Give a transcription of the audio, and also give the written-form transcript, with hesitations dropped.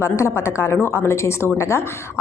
వందల పథకాలను అమలు చేస్తూ ఉండగా.